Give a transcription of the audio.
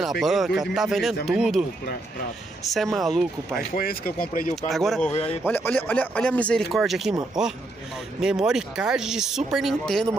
Na banca, tá vendendo tudo. Cê é maluco, pai. Foi esse que eu comprei de o cara. Agora, olha, olha, olha, olha a misericórdia aqui, mano. Ó, memory card de Super Nintendo, mano.